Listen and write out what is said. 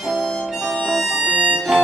(no speech)